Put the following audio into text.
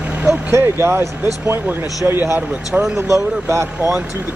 Okay guys, at this point we're going to show you how to return the loader back onto the